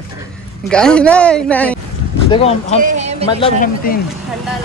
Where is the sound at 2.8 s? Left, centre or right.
Right.